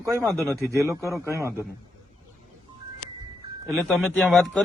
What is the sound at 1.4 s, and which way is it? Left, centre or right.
Speech, centre.